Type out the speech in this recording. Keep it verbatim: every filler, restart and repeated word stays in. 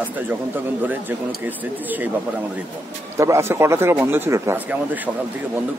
রাস্তায় যখন তখন ধরে যে কোনো কেস সেই ব্যাপারে আমাদের এই পথ। তারপর আজকে কটা থেকে বন্ধ ছিল ট্রাক? আজকে আমাদের সকাল থেকে বন্ধ।